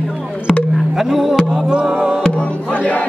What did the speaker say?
Kanu.